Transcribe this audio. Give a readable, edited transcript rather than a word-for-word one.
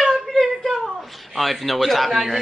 I don't even know what's happening right